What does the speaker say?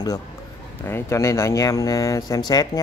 Được. Đấy, cho nên là anh em xem xét nhé.